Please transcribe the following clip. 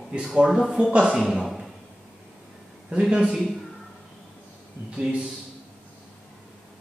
Is called the focusing knob. As you can see, this